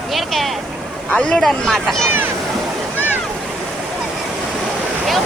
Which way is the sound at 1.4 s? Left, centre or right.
Centre.